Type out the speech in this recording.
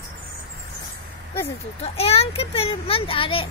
Questo è tutto. E anche per mandare.